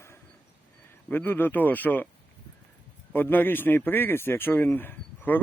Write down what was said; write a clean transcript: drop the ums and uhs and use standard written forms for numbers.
Веду до того, що однорічний приріст, якщо він хороший,